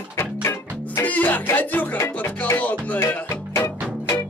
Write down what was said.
Змея, гадюка подколодная.